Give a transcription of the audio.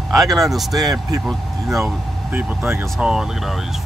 I can understand people, you know, people think it's hard. Look at all these.